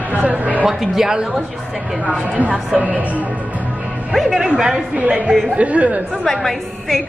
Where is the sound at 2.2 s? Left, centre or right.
Right.